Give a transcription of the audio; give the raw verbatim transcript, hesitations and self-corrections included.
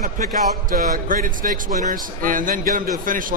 To pick out uh, graded stakes winners and then get them to the finish line.